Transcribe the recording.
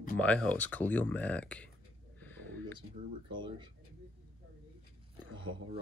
My house, Khalil Mack. Oh, we got some Herbert colors. Oh,